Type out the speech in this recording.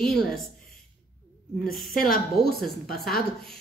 sei lá, bolsas no passado.